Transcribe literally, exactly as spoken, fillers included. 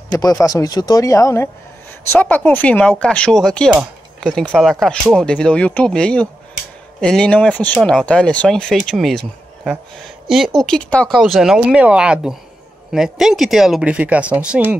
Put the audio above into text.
Depois eu faço um vídeo tutorial, né? Só para confirmar o cachorro aqui, ó. Que eu tenho que falar cachorro devido ao YouTube aí, ele não é funcional, tá? Ele é só enfeite mesmo, tá? E o que que tá causando? O melado, né? Tem que ter a lubrificação, sim.